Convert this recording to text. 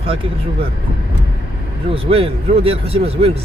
هكاك الجو بارد، جو زوين، جو ديال الحسيمه زوين.